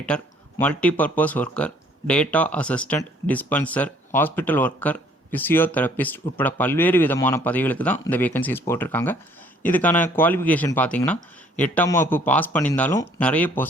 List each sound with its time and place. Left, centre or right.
0.1 s speech: centre